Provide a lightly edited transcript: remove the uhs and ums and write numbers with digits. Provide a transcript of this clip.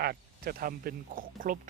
อาจจะทำเป็นครบ